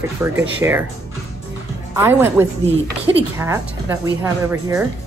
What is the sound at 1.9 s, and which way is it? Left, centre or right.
A woman's voice, centre.